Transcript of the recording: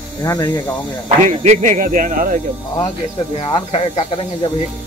यहाँ नहीं है, गाँव में है। देखने का ध्यान आ रहा है क्या? हाँ, कैसे ध्यान क्या करेंगे जब एक।